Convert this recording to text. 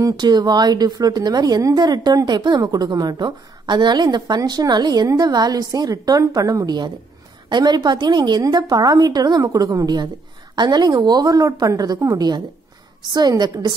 Int, void, float இந்த மாதிரி எந்த ரிட்டர்ன் டைப்பும் நம்ம கொடுக்க மாட்டோம். அதனால இந்த ஃபங்க்ஷனால எந்த வேல்யூஸையும் ரிட்டர்ன் பண்ண முடியாது. அதே மாதிரி பார்த்தீங்கன்னா இங்கே எந்த பராமீட்டரும் நம்ம கொடுக்க முடியாது. அதனால இங்கே ஓவர்லோட் பண்ணுறதுக்கும் முடியாது. ஸோ இந்த